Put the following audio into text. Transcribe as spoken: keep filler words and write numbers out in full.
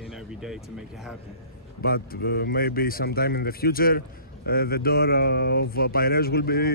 Every day to make it happen. But uh, maybe sometime in the future, uh, the door uh, of Piraeus will be.